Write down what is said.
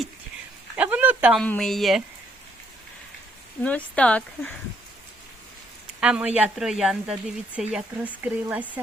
А воно там миє. Ну, ось так. А моя троянда, дивіться, як розкрилася.